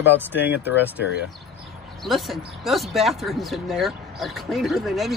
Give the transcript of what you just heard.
About staying at the rest area. Listen, those bathrooms in there are cleaner than any.